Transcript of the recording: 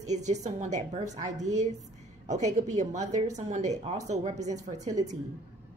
Is just someone that births ideas. Okay, could be a mother, someone that also represents fertility.